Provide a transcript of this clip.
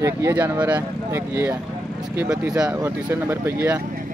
एक ये जानवर है, एक ये है, इसकी 32 है और तीसरे नंबर पर ये है।